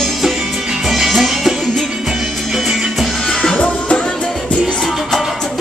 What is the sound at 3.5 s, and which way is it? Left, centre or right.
Music, centre.